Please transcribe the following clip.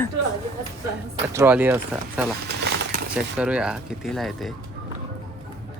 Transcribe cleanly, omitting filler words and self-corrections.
Trolley असता. चला, check करूया कितीला आहे ते.